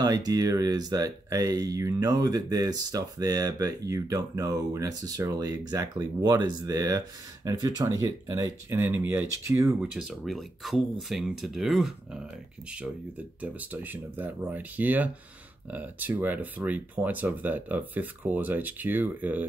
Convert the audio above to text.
Idea is that, A, you know that there's stuff there, but you don't know necessarily exactly what is there. And if you're trying to hit an enemy HQ, which is a really cool thing to do, I can show you the devastation of that right here. 2 out of 3 points of that 5th Corps HQ.